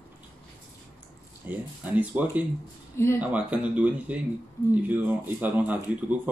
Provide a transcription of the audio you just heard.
Yeah, and it's working. Now I cannot do anything if I don't have you to cook for.